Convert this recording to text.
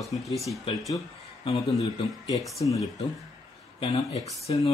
Approximately equal to നമുക്ക് എന്ത് കിട്ടും? എക്സ് എന്ന് കിട്ടും. കാരണം എക്സ് എന്ന്.